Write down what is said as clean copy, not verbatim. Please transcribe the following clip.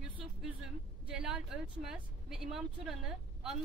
Yusuf Üzüm, Celal Ölçmez ve İmam Turan'ı anma